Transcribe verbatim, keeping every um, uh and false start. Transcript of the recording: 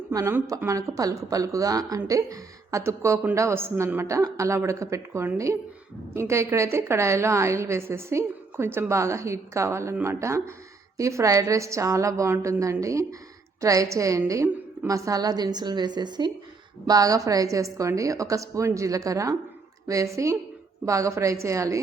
మనం మనకు పలుకు పలుకుగా అంటే అతుక్కోకుండా వస్తుందన్నమాట. అలా ఉడకపెట్టుకోండి. ఇంకా ఇక్కడైతే కడాయిలో ఆయిల్ వేసేసి కొంచెం బాగా హీట్ కావాలన్నమాట. ఈ ఫ్రైడ్ రైస్ చాలా బాగుంటుందండి, ట్రై చేయండి. మసాలా దినుసులు వేసేసి బాగా ఫ్రై చేసుకోండి. ఒక స్పూన్ జీలకర్ర వేసి బాగా ఫ్రై చేయాలి.